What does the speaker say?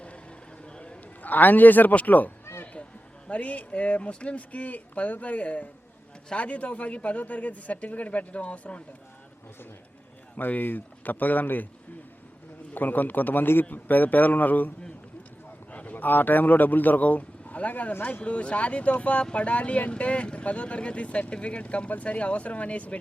ఆయన చేశారు ఫస్ట్లో. ఓకే, మరి ముస్లిమ్స్కి 10వ తరగతి షాదీ తోఫాకి 10వ తరగతి సర్టిఫికేట్ పెట్టడం అవసరం అంటారు? మరి తప్పదు కదండి. కొంతమందికి పేదలు ఉన్నారు, ఆ టైంలో డబ్బులు దొరకవు. అలా కాదన్నా, ఇప్పుడు షాదీ తోఫా పడాలి అంటే 10వ తరగతి సర్టిఫికేట్ కంపల్సరీ అవసరం అనేసి.